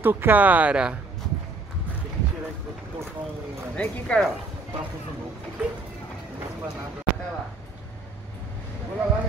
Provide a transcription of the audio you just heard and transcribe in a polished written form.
Cara. Tem que tirar isso aqui, colocar um. Vem aqui, Carol. Parafuso novo. Não nada. Até lá. Pula lá.